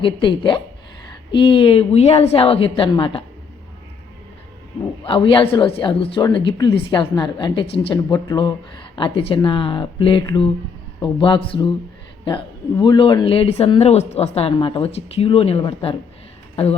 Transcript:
ఎత్తు అయితే ఈ ఉయ్యాల సేవ ఒక ఎత్తు అనమాట. ఆ ఉయ్యాల సేవలో అది చూడండి, గిఫ్ట్లు తీసుకెళ్తున్నారు. అంటే చిన్న చిన్న బుట్టలు, అతి చిన్న ప్లేట్లు, ఒక బాక్సులు. ఊళ్ళో లేడీస్ అందరూ వస్తారనమాట. వచ్చి క్యూలో నిలబడతారు. అది.